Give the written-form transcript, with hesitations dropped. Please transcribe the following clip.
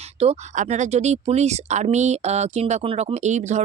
তো আপনারা যদি পুলিশ, আর্মি কিংবা কোনো রকম এই ধরনের।